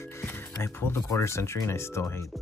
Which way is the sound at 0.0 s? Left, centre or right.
Left.